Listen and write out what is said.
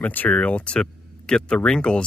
Material to get the wrinkles.